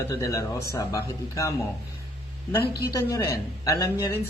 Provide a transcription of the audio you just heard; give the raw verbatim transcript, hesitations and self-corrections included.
Bato de la Rosa. Bakit ikamo? Nakikita niya rin, alam niya rin.